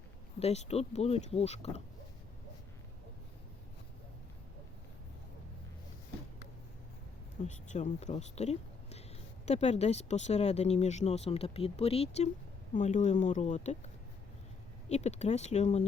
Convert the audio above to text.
Десь тут будуть вушка. Ось в цьому просторі. Тепер десь посередині між носом та підборіддям малюємо ротик і підкреслюємо.